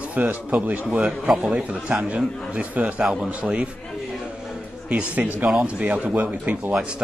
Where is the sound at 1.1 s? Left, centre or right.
Centre.